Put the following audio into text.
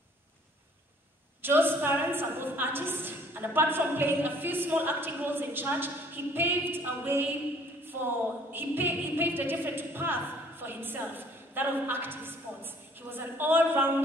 Joe's parents are both artists, and apart from playing a few small acting roles in church, he paved a different path for himself, that of active sports. He was an all-round